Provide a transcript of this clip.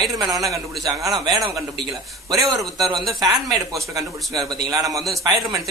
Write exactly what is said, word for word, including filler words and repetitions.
Spiderman வேணா கண்டுபிடிச்சாங்க, ஆனா வேனம் கண்டுபிடிக்கல. ஒரே ஒருத்தர் வந்து ஃபேன் மேட் போஸ்டர் கண்டுபிடிச்சிருக்காரு பாத்தீங்களா. நம்ம வந்து ஸ்பைடர்மேன்.